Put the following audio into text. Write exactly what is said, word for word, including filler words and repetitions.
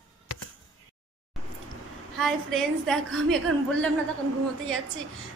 Hi friends, দেখো আমি এখন বললাম না তখন ঘুমোতে যাচ্ছি।